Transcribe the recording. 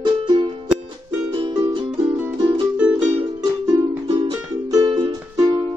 (no speech)